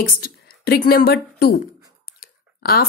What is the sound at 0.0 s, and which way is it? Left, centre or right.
Speech, left.